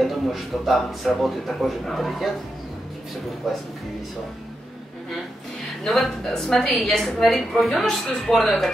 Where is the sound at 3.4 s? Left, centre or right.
Centre.